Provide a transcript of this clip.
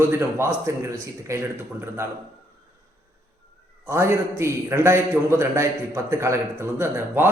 ஜோதிடம் வாஸ்து என்கிற விஷயத்தை கையில் எடுத்துக் கொண்டிருந்தாலும் 2009 2010 காலகட்டத்திலிருந்து அந்த